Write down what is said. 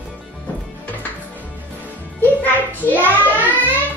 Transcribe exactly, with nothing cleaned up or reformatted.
These are cheese.